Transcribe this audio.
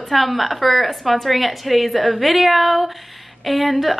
For sponsoring today's video. And